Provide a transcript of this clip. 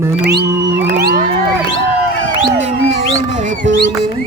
ನಿನ್ನೆಯ ಮಾತು.